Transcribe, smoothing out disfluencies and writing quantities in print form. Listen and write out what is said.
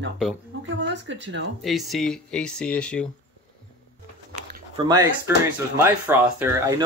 No. Boom. Okay, well that's good to know. AC issue. From my experience with my frother, I know.